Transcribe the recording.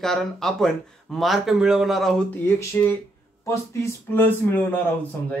कारण आपण मार्क मिळवणार आहोत 135 प्लस मिळवणार आहोत समजा.